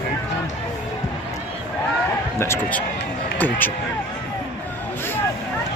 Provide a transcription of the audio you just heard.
That's good. Good job.